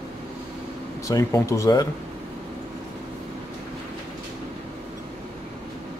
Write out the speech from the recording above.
100.0.